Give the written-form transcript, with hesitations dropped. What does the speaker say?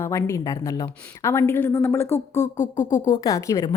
വണ്ടി ഉണ്ടായിരുന്നല്ലോ, ആ വണ്ടിയിൽ നിന്ന് നമ്മൾ കുക്കു കുക്കു കുക്കു ഒക്കെ ആക്കി വരുമ്പോൾ.